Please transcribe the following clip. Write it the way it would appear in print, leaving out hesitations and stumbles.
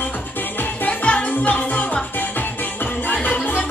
Je vais faire le morceau, moi.